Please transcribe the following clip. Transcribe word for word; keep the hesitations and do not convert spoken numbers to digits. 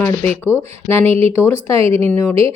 ಮಾಡಬೇಕು. ನಾನಿಲ್ಲಿ ತೋರಿಸ್ತಾ ಇದ್ದೀನಿ ನೋಡಿ.